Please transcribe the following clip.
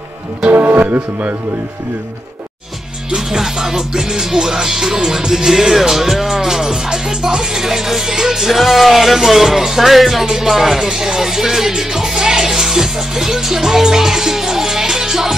Hey, this a nice little, you feel me? 3.5 up in this wood, I shoulda went to jail. Yeah. Yeah, that motherfucker crazy on the block. I'm telling you.